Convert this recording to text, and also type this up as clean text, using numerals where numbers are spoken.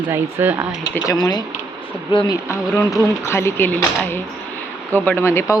जायचं आहे, त्याच्यामुळे सगळं मी आवरून रूम खाली केलेली आहे. कबडमध्ये पाहू.